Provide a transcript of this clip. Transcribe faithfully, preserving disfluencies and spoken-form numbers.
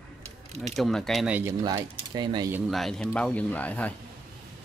Nói chung là cây này dựng lại, cây này dựng lại thì em báo dựng lại thôi.